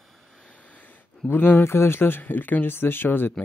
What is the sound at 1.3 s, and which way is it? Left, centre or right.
Speech, left.